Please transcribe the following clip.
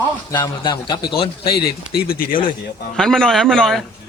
น้ำผมกลับไปก่อนใส่เด็กตีเป็นทีเดียวเลย หันมาหน่อยหันมาหน่อย